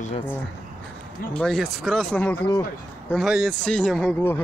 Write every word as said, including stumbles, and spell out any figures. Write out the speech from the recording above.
Боец в красном углу, боец в синем углу.